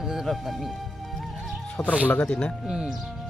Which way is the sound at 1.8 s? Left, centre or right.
Left.